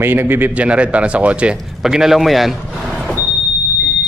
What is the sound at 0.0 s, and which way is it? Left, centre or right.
A man's voice, right.